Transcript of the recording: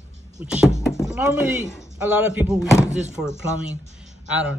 which normally a lot of people would use this for plumbing. I don't